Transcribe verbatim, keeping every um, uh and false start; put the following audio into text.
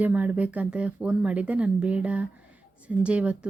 ಮಾಡಬೇಕಂತ ಫೋನ್ ಮಾಡಿದ್ದೆ. ನಾನು ಬೇಡ, ಸಂಜೆ ಇವತ್ತು.